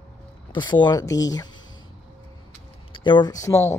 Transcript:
Before there were small